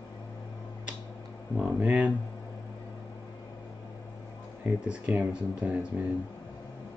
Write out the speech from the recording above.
Come on, man. I hate this camera sometimes, man.